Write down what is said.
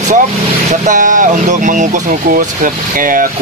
Sop, serta untuk mengukus-ngukus kayak.